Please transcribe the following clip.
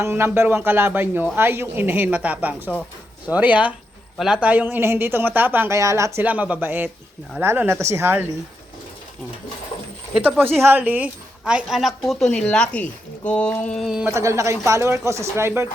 Ang number one kalaban nyo ay yung inahin matapang. So, sorry ha. Wala tayong inahin dito matapang, kaya lahat sila mababait. No, lalo na to si Harley. Ito po si Harley ay anak po to ni Lucky. Kung matagal na kayong follower ko, subscriber.